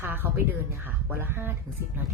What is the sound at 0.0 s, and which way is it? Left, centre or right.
A woman's voice, right.